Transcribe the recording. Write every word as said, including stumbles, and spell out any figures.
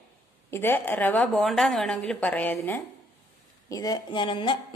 ഇത് റവ ബോണ്ടാന്ന് വേണമെങ്കിൽ പറയാം ഇതിന്. ഇത് ഞാനൊന്ന്